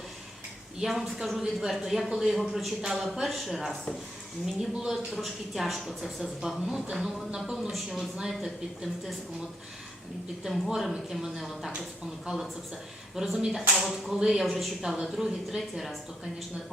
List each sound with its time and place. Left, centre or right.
0.8 s a woman's voice: centre
10.7 s a woman's voice: centre
13.1 s a woman's voice: centre
14.8 s a woman's voice: centre
15.0 s a woman's voice: centre